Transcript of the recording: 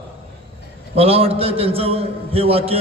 मला वाटतं त्यांचं हे वाक्य.